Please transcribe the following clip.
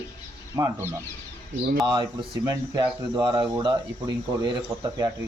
అంటున్నాను. ఇప్పుడు cement factory ద్వారా కూడా ఇప్పుడు ఇంకో వేరే కొత్త ఫ్యాక్టరీ.